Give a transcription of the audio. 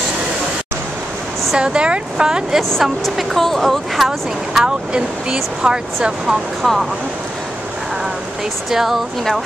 So there in front is some typical old housing out in these parts of Hong Kong. They still, you know,